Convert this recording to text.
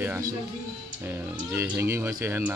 আসে যে হ্যাঙ্গিং হয়েছে, এর নাম।